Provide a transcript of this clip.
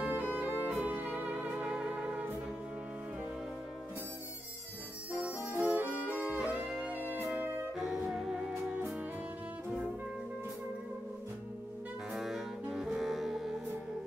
(no speech)